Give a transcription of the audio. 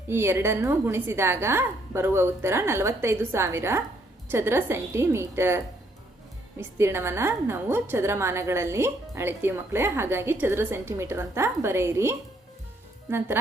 ಈ ಎರಡನ್ನೂ ಗುಣಿಸಿದಾಗ ಬರುವ ಉತ್ತರ 45,000 ಚದರ ಸೆಂಟಿಮೀಟರ್. ವಿಸ್ತೀರ್ಣವನ್ನು ನಾವು ಚದರಮಾನಗಳಲ್ಲಿ ಅಳಿತೀವಿ ಮಕ್ಕಳೇ, ಹಾಗಾಗಿ ಚದರ ಸೆಂಟಿಮೀಟರ್ ಅಂತ ಬರೆಯಿರಿ. ನಂತರ.